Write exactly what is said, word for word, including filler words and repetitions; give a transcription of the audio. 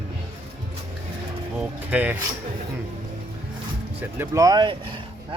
โอเคอืม เสร็จเรียบร้อย